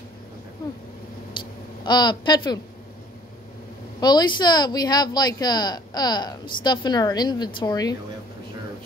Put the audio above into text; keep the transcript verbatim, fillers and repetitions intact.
Okay. Uh, pet food. Well, at least uh, we have like uh, uh, stuff in our inventory. Yeah, we have preserves.